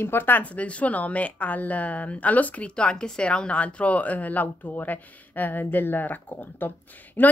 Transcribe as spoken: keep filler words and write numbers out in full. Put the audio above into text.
L'importanza del suo nome al, allo scritto, anche se era un altro eh, l'autore eh, del racconto. In ogni